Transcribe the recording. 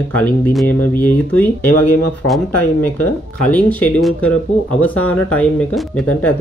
කලින් දිනේම විය යුතුයි. ඒ වගේම from time එක කලින් ෂෙඩියුල් කරපු අවසාන ටයිම් එක මෙතනට.